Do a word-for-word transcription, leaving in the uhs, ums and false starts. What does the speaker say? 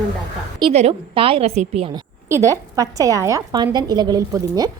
ഉണ്ടാക്കാം. ഇതൊരു തായ് റെസിപ്പിയാണ്. ഇത് പച്ചയായ പാന്തൻ ഇലകളിൽ പൊതിഞ്ഞ്.